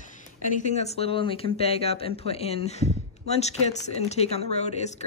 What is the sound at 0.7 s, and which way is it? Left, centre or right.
Speech, centre.